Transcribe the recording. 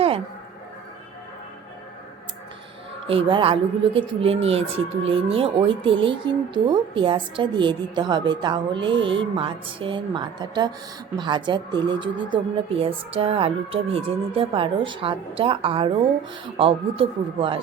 এইবার আলুগুলোকে তুলে নিয়েছি, তুলে নিয়ে ওই তেলেই কিন্তু পেঁয়াজটা দিয়ে দিতে হবে। তাহলে এই মাছের মাথাটা ভাজার তেলে যদি তোমরা পেঁয়াজটা আলুটা ভেজে নিতে পারো, স্বাদটা আরও অভূতপূর্ব।